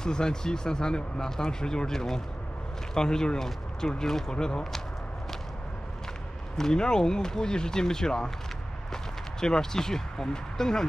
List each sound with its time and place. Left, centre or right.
0.0 s speech: left
6.6 s speech: left